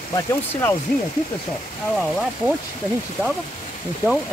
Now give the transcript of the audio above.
Vai ter um sinalzinho aqui, pessoal. Olha lá, lá a ponte que a gente tava. Então,